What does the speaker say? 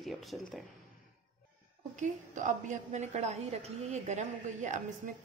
की ओर चलते हैं। ओके, तो अब यहाँ पे मैंने कढ़ाई रख ली है, ये गर्म हो गई है। अब इसमें